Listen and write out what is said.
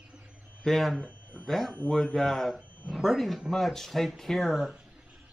Then that would pretty much take care.